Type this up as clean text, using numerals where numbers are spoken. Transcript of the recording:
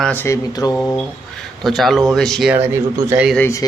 છે મિત્રો. તો ચાલો, હવે શિયાળાની ઋતુ ચાલી રહી છે.